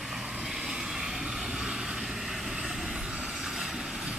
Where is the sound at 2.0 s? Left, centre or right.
Centre.